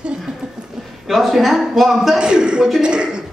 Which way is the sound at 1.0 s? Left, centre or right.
Centre.